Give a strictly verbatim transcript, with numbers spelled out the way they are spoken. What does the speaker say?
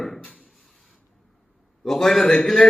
ఒకవేళ రెగ్యులేట్.